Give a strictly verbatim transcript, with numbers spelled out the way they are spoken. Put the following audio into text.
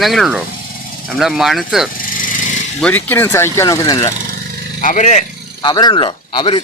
എന്നെങ്കിലുണ്ടോ നമ്മുടെ മനസ്സ് ഒരിക്കലും സഹിക്കാൻ ഒക്കുന്നില്ല. അവരെ അവരുണ്ടല്ലോ, അവർ.